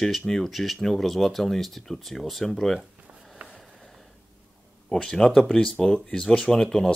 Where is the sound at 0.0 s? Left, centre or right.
Centre.